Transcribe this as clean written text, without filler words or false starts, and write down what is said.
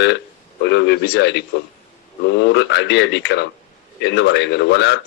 ഒരു വ്യഭിചാരിക്കും 100 അടി അടിക്കണം എന്ന് പറയുന്നത്. വലാ.